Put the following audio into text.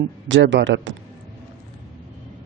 Jai Bharat.